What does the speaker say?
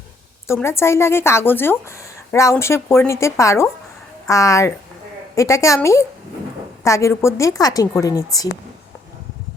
তোমরা চাইলে আগে কাগজেও রাউন্ড শেপ করে নিতে পারো। আর এটাকে আমি দাগের উপর দিয়ে কাটিং করে নিচ্ছি।